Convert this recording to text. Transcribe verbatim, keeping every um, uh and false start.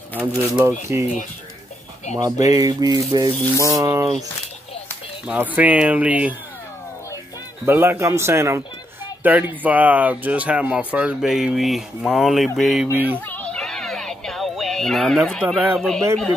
I'm just low-key. My baby, baby moms, my family. But like I'm saying, I'm thirty-five, just had my first baby, my only baby. And I never thought I'd have a baby to